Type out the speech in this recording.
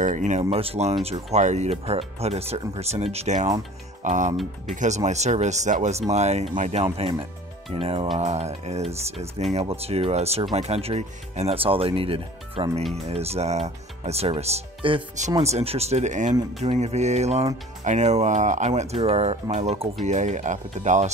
You know, most loans require you to put a certain percentage down. Because of my service, that was my down payment, you know, is being able to serve my country, and that's all they needed from me is my service. If someone's interested in doing a VA loan, I know I went through my local VA up at the Dallas.